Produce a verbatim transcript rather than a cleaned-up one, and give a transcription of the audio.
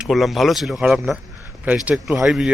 করলাম, ভালো ছিল, খারাপ না। প্রাইসটা একটু হাই।